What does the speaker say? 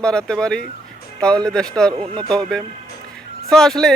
বাড়াতে পারি, তাহলে দেশটার উন্নত হবে। সো আসলে।